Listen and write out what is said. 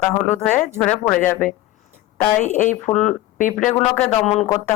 হলুদ হয়ে ঝরে পড়ে যাবে। তাই এই ফুল পিঁপড়েগুলোকে দমন করতে।